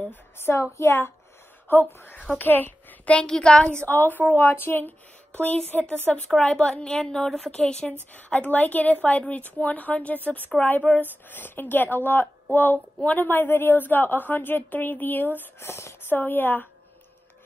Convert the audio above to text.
So, yeah. Okay. Thank you guys all for watching. Please hit the subscribe button and notifications. I'd like it if I'd reach 100 subscribers and get a lot. Well, one of my videos got 103 views. So, yeah.